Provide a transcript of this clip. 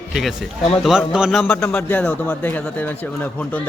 ঠিক আছে, তোমার নাম্বার টাম্বার দিয়ে দাও, তোমার দেখা যাতে মানে ফোন টোন।